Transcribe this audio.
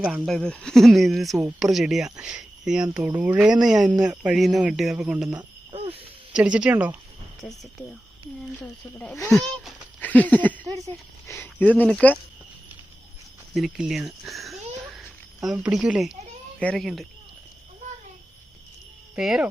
കണ്ടത് ഇത് സൂപ്പർ ചെടിയാ. ഇത് ഞാൻ തൊടുപുഴേന്ന് ഞാൻ ഇന്ന് വഴിയിൽ നിന്ന് കിട്ടിയതപ്പോൾ കൊണ്ടുവന്ന ചെടിച്ചട്ടിയുണ്ടോ? ചെടിച്ചട്ടിയോ? ഞാൻ ചോദിച്ചോട്ടെ. ഇത് നിനക്കില്ലേന്ന് അത് പിടിക്കൂലേ? പേരൊക്കെ ഉണ്ട്. പേരോ?